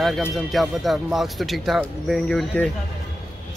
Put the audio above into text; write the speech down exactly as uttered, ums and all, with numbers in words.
यार, कम से कम क्या पता मार्क्स तो ठीक ठाक देंगे उनके।